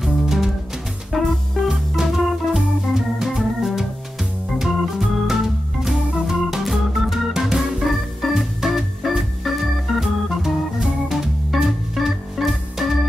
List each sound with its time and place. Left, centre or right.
0.0 s music: centre
1.7 s organ: centre
5.3 s music: centre
6.6 s organ: centre
7.8 s organ: centre
11.5 s organ: centre